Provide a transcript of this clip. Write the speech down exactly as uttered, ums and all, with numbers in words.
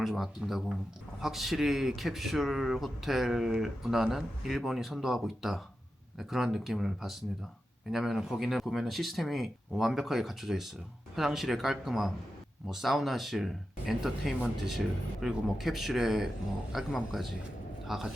좀 아낀다고. 확실히 캡슐 호텔 문화는 일본이 선도하고 있다. 네, 그런 느낌을 받습니다. 왜냐면 거기는 보면은 시스템이 완벽하게 갖춰져 있어요. 화장실의 깔끔함, 뭐 사우나실, 엔터테인먼트실, 그리고 뭐 캡슐의 뭐 깔끔함까지 다.